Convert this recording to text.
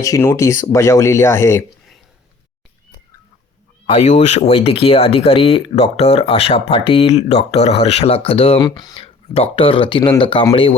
ची नोटीस बजावलेली आहे. आयुष वैद्यकीय अधिकारी doctor Asha Patil, doctor Harshala Kadam, doctor Ratinand Kamble.